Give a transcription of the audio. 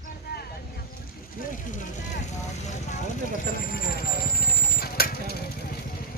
ಅವ್ರದ್ದೇ ಬರ್ತಾರೆ.